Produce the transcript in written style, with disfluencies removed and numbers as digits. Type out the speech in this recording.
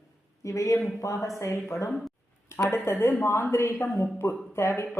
இவையே முப்பாக செயல்படும். அடுத்தது மாந்திரீக முப்பு தேவைப்படும்.